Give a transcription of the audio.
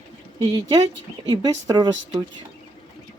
Їдять і швидко ростуть.